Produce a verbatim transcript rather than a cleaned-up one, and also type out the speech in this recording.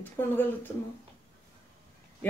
ఎందుకు ఉండగలుగుతున్నావు?